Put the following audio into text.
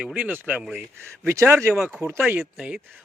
एवढी नसल्यामुळे विचार जेव्हा खोडता येत नाहीत.